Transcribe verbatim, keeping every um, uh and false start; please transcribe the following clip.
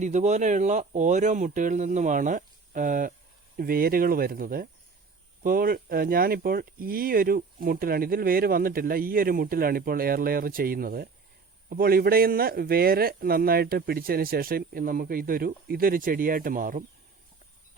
ഇതുപോലെയുള്ള ഓരോ മുട്ടുകളിൽ നിന്നുമാണ് വേരുകൾ വരുന്നത്. അപ്പോൾ ഞാനിപ്പോൾ ഈ ഒരു മുട്ടിലാണ്, ഇതിൽ വേര് വന്നിട്ടില്ല, ഈ ഒരു മുട്ടിലാണ് ഇപ്പോൾ എയർ ലെയർ ചെയ്യുന്നത്. അപ്പോൾ ഇവിടെ നിന്ന് വേര് നന്നായിട്ട് പിടിച്ചതിന് ശേഷം നമുക്ക് ഇതൊരു ഇതൊരു ചെടിയായിട്ട് മാറും.